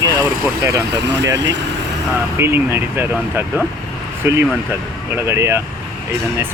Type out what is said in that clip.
ಅವರು ಕೊಡ್ತಾ ಇರುವಂಥದ್ದು ನೋಡಿ, ಅಲ್ಲಿ ಪೀಲಿಂಗ್ ನಡೀತಾ ಇರುವಂಥದ್ದು, ಸುಲಿಯುವಂಥದ್ದು ಒಳಗಡೆಯ ಇದನ್ನು.